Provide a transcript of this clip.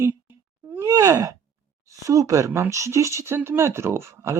Nie! Super, mam 30 centymetrów, ale